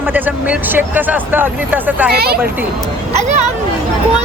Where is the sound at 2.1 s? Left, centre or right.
Right.